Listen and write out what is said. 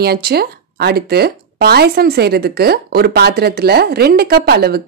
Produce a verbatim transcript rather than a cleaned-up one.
பண்ணியாச்சு. அடுத்து பாயசம் செய்யறதுக்கு ஒரு பாத்திரத்துல ரெண்டு கப் அளவுக்கு.